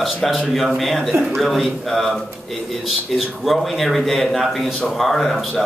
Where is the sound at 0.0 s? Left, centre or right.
Centre.